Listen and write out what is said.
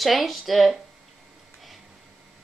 Changed it.